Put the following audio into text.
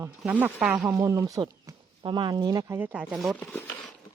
น้ำหมักปลาฮอร์โมนนมสดประมาณนี้นะคะเจ้าจ๋าจะลด